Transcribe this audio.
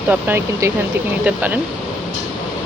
তো আপনারা কিন্তু এখান থেকে নিতে পারেন।